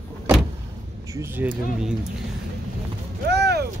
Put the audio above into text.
150 000.